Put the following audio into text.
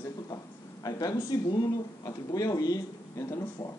Executar. Aí pega o segundo, atribui ao i, entra no for.